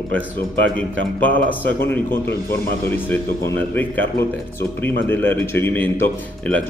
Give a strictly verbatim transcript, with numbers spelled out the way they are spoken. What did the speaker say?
Presso Buckingham Palace con un incontro in formato ristretto con Re Carlo terzo prima del ricevimento. Nella